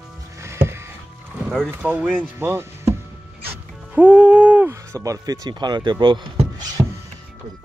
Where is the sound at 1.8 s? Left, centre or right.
Right.